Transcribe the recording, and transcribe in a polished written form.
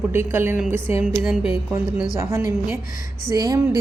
ಬುಟಿಕಲ್ಲಿ ನಮಗೆ same design ಬೇಕು ಅಂದ್ರೂ ಸಹ ನಿಮಗೆ ಸೇಮ್.